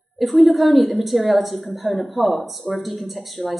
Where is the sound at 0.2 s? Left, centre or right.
Centre.